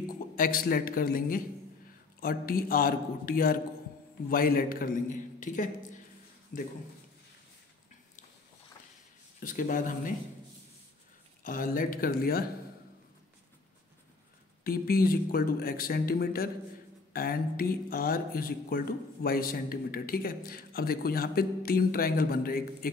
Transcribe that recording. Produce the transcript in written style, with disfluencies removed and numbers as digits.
को x late कर लेंगे और TR को वाई लेट कर लेंगे, ठीक है। देखो इसके बाद हमने लेट कर लिया TP is equal to x centimetre and TR is equal to y centimetre, ठीक है। अब देखो यहाँ पे तीन ट्रायंगल बन रहे हैं, एक।